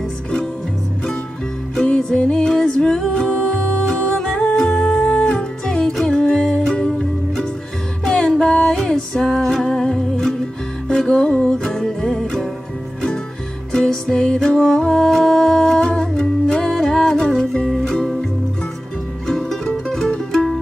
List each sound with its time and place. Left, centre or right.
1.8 s music: centre
8.0 s music: centre
14.0 s music: centre
19.2 s music: centre